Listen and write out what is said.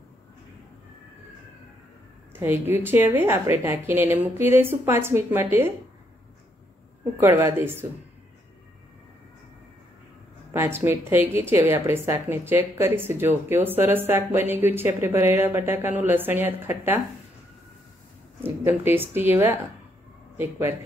થઈ ગયું છે. હવે આપણે ઢાંકીને એને મૂકી દઈશું, 5 મિનિટ માટે ઉકળવા દઈશું. 5 મિનિટ થઈ ગઈ છે. હવે આપણે શાકને ચેક કરીશું. જો કેવું સરસ શાક બની ગયું છે આપણે ભરેલા બટાકાનું, લસણિયા ખટ્ટા, એકદમ ટેસ્ટી એવા. એકવાર.